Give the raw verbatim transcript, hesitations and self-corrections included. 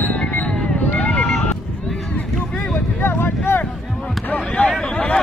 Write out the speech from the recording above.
Q B, what you got right there?